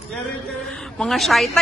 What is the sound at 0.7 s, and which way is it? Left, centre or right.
Speech, centre.